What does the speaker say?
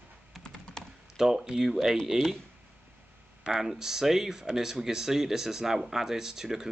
.uae and save. And as we can see, this is now added to the